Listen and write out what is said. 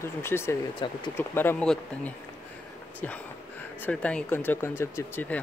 좀 씻어야 되겠다. 자꾸 쭉쭉 빨아먹었더니 설탕이 끈적끈적 찝찝해요.